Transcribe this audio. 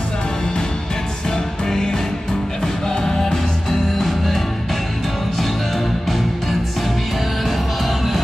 It's not raining, everybody's dancing, and don't you know, it's a beautiful.